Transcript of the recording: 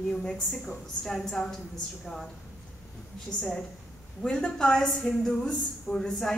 New Mexico, stands out in this regard. She said, "Will the pious Hindus who reside